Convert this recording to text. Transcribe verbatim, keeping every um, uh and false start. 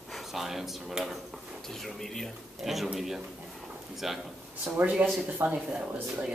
Science or whatever. Digital media. Yeah. Digital media, exactly. So where'd you guys get the funding for that? Was it like